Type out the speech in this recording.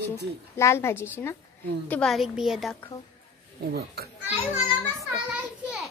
लाल भाजीची ना? ते बारीक बिया दाखव. हे बघ.